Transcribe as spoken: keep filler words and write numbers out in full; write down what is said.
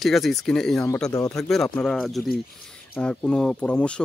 ঠিক আছে, স্ক্রিনে এই নাম্বারটা দেওয়া থাকবে। আর আপনারা যদি কোনো পরামর্শ।